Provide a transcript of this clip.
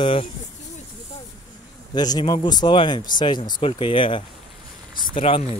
Даже не могу словами описать, насколько я странный.